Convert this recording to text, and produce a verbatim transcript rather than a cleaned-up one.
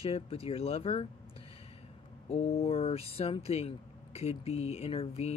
With your lover, or something could be intervening.